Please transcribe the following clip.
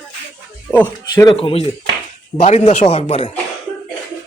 ও সেরকম, ওই যে বারিন্দা সহ একবারে।